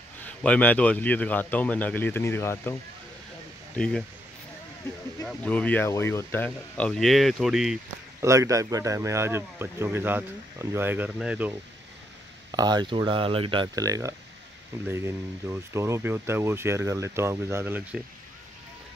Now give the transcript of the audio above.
भाई मैं तो असलियत दिखाता हूँ, मैं नकलियत नहीं दिखाता हूँ, ठीक है। जो भी है वही होता है। अब ये थोड़ी अलग टाइप का टाइम है, आज बच्चों के साथ एंजॉय करना है तो आज थोड़ा अलग टाइप चलेगा, लेकिन जो स्टोरों पे होता है वो शेयर कर लेता हूँ आपके साथ अलग से।